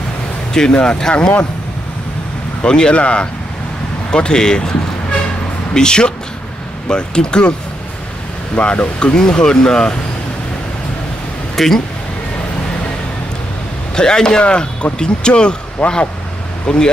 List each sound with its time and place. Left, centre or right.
0.6 s speech: left
2.6 s speech: centre
2.9 s speech: left
8.6 s speech: left
11.5 s speech: centre
13.9 s speech: centre
15.8 s speech: left
16.6 s speech: left